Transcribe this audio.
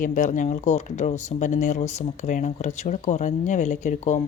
പേർ ഞങ്ങൾക്ക് ഓർക്കിഡ് റോസും പനിനീർ റോസും ഒക്കെ വേണം, കുറച്ചുകൂടെ കുറഞ്ഞ വിലയ്ക്കൊരു കോംബോ.